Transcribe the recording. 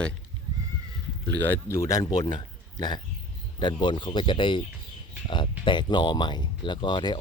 เหลืออยู่ด้านบนนะฮะ ด้านบนเขาก็จะได้ แตกหน่อใหม่ แล้วก็ได้